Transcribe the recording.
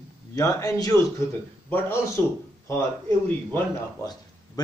या NGOs खतर, but also for every one of us.